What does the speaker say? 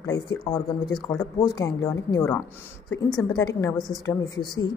Supplies the organ, which is called a postganglionic neuron. So in sympathetic nervous system, if you see,